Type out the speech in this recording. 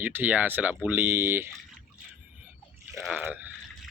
อยุธยาสระบุรี